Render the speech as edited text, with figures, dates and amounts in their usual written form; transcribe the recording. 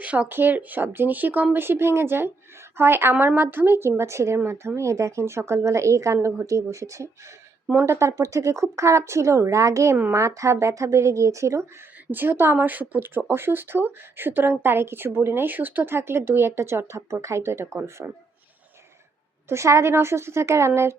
শখের সব জিনিসই কম বেশি ভেঙে যায়, হয় আমার মাধ্যমে কিংবা ছেলের মাধ্যমে। এই দেখেন সকালবেলা এই কাণ্ড ঘটিয়ে বসেছে। মনটা তারপর থেকে খুব খারাপ ছিল, রাগে মাথা ব্যথা বেড়ে গিয়েছিল। যেহেতু আমার সুপুত্র অসুস্থ, সুতরাং তারে কিছু বলি নাই। সুস্থ থাকলে দুই একটা চড় থাপ্পড় খাইতো, এটা কনফার্ম। তো সারাদিন অসুস্থ থাকে রান্নায়।